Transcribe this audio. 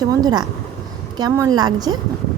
বন্ধুরা, কেমন লাগছে?